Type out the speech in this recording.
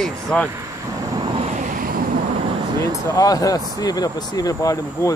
Gone. See, so all saving up all them gold.